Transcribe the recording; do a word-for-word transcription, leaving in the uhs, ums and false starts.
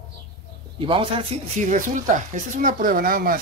Y vamos a ver si, si resulta. Esta es una prueba nada más.